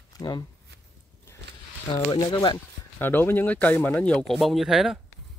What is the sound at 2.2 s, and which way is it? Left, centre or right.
Speech, left.